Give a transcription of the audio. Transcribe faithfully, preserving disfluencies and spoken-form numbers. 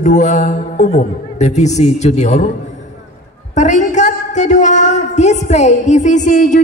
Dua umum divisi junior. Peringkat kedua display divisi junior.